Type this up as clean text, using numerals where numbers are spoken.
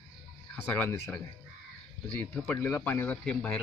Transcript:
हा सगळा निसर्ग आहे. म्हणजे इथं पडलेला पाण्याचा थेंब बाहेर.